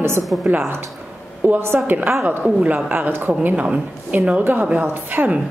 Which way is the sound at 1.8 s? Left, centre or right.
Right.